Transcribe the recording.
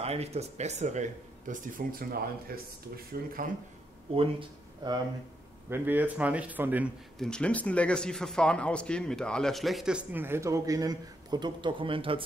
Eigentlich das Bessere, das die funktionalen Tests durchführen kann. Und wenn wir jetzt mal nicht von den schlimmsten Legacy-Verfahren ausgehen, mit der allerschlechtesten heterogenen Produktdokumentation,